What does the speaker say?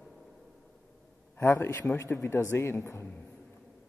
Herr, ich möchte wieder sehen können.